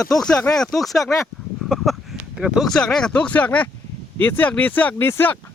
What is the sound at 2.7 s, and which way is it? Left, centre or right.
Speech, centre.